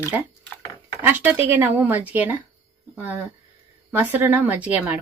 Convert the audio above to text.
ಅಂತ. ಅಷ್ಟೊತ್ತಿಗೆ ನಾವು ಮಜ್ಜಿಗೆನ ಮೊಸರನ್ನ ಮಜ್ಜಿಗೆ.